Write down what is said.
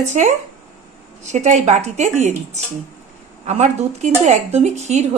সেটাই বাটিতে দিয়ে দিচ্ছি। আমার দুধ কিন্তু একদমই ক্ষীর।